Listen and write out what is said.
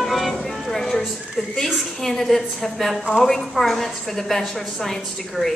Directors that these candidates have met all requirements for the Bachelor of Science degree.